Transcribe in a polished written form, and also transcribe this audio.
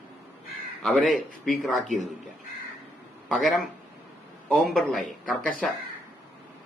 അവരെ സ്പീക്കറാക്കിയതുമില്ല. പകരം ഓം ബിർളയെ, കർക്കശ